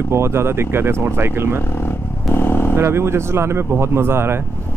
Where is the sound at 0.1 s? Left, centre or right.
Right.